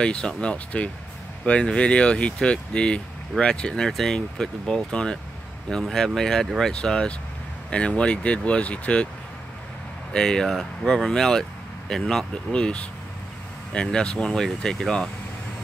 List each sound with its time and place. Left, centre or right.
0.0 s speech: centre
10.1 s speech: centre